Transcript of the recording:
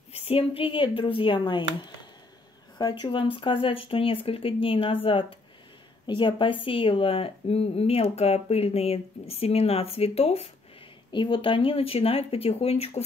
Всем привет, друзья мои! Хочу вам сказать, что несколько дней назад я посеяла мелкопыльные семена цветов, и вот они начинают потихонечку